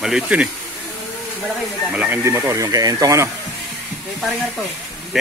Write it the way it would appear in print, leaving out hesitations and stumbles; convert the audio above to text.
Maliit yun eh. Malaki, may Malaking di motor. Yung kay Entong ano. Kay paring Arto.